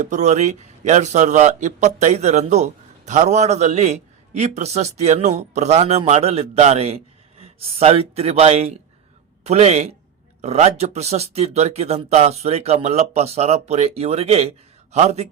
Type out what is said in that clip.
February 2025ರಂದು ಧಾರವಾಡದಲ್ಲಿ ಈ ಪ್ರಶಸ್ತಿಯನ್ನು ಪ್ರದಾನ ಮಾಡಲಿದ್ದಾರೆ. ಸಾವಿತ್ರಿಬಾಯಿ ಫುಲೆ ರಾಜ್ಯ ಪ್ರಶಸ್ತಿ ದೊರಕಿದಂಥ ಸುರೇಖಾ ಮಲ್ಲಪ್ಪ ಸಾರಾಪುರೆ ಇವರಿಗೆ ಹಾರ್ದಿಕ.